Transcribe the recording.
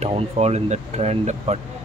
Downfall in the trend, but